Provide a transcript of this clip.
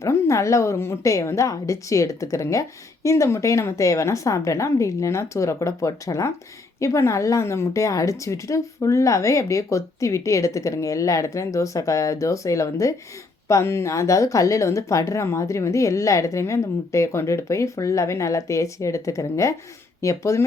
அப்புறம் நல்ல ஒரு முட்டையை வந்து அடித்து எடுத்துக்கிறேங்க. இந்த முட்டையை நம்ம தேவைன்னா சாப்பிடலாம், அப்படி இல்லைன்னா தூர கூட போட்டுடலாம். இப்போ நல்லா அந்த முட்டையை அடித்து விட்டுட்டு ஃபுல்லாகவே அப்படியே கொத்தி விட்டு எடுத்துக்கிறேங்க. எல்லா இடத்துலையும் தோசையில் வந்து அதாவது கல்லில் வந்து படுற மாதிரி வந்து எல்லா இடத்துலையுமே அந்த முட்டையை கொண்டுட்டு போய் ஃபுல்லாகவே நல்லா தேய்ச்சி எடுத்துக்கிறேங்க. எப்போதுமே.